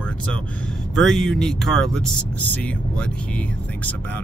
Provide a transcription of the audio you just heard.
it. So very unique car. Let's see what he thinks about it.